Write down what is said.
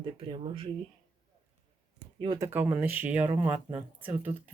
Де прямо живі. І отака в мене ще є ароматна. Це отут.